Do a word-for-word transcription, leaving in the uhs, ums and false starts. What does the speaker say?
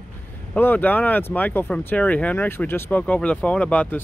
Hello, Donna. It's Michael from Terry Henricks. We just spoke over the phone about this.